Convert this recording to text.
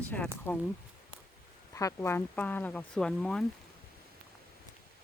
ชาติของ ผักหวานป่าแล้วก็สวนมอน